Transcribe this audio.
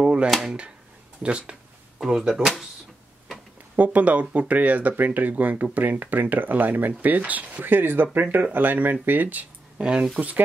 And just close the doors. Open the output tray as the printer is going to print printer alignment page. Here is the printer alignment page, and to scan